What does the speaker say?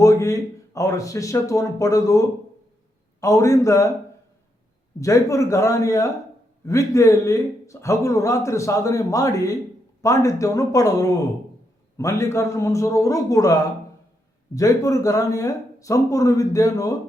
ಹೋಗಿ ಅವರ ಶಿಷ್ಯತ್ವವನ್ನು ಪಡೆದು ಅವರಿಂದ ಜೈಪುರ್ ಘರಾನಿಯ ವಿದ್ಯೆಯಲ್ಲಿ ಹಗಲು ರಾತ್ರಿ ಸಾಧನೆ ಮಾಡಿ ಪಾಂಡಿತ್ಯವನ್ನು ಪಡೆದರು. ಮಲ್ಲಿಕಾರ್ಜುನ ಮನ್ಸೂರ್ ಅವರು ಕೂಡ ಜೈಪುರ್ ಘರಾನಿಯ ಸಂಪೂರ್ಣ ವಿದ್ಯೆಯನ್ನು.